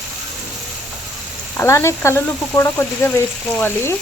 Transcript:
అలానే కల్లుప్పు కూడా కొద్దిగా వేసుకోవాలి.